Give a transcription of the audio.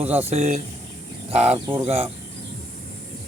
আছে, তারপর গা।